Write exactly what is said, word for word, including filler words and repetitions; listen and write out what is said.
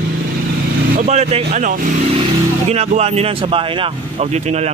O bale, te, ano, ginagawa nyo na sa bahay na. O dito na lang.